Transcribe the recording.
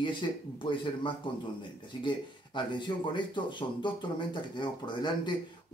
Y ese puede ser más contundente. Así que atención con esto, son dos tormentas que tenemos por delante.